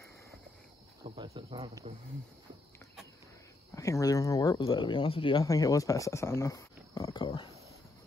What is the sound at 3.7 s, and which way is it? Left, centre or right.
Speech, centre.